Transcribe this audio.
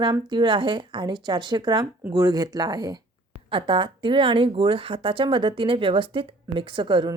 ग्राम तीळ आहे आणि 400 ग्राम गूळ घेतला आहे. आता तीळ आणि गूळ हाताच्या मदतीने व्यवस्थित मिक्स करून.